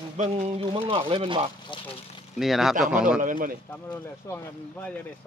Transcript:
เบิ่งอยู่เมืองนอกเลยแมันบอก ครับผม นี่นะครับเจ้าของรถ ตามมาโดนแล้วแม่นบ่นี่ ตามมาโดนแล้วช่วงนั้นว่าอยากได้